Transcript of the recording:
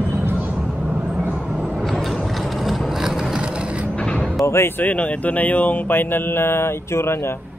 Okay, so yun, ito na yung final na itsura niya.